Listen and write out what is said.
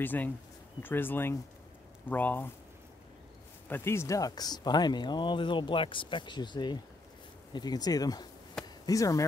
Freezing, drizzling, raw. But these ducks behind me, all these little black specks you see, if you can see them, these are